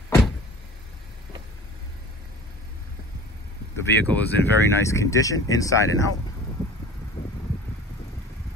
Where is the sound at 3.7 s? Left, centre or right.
Centre.